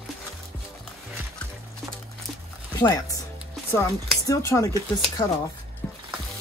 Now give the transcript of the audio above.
Plants. So I'm still trying to get this cut off.